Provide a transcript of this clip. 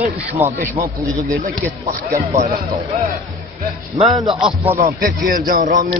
3 manat, 5 manat pul yığıb verirlər, get bax gəl bayraq da. Mən də Atmadan, Pekeldən, Ramin.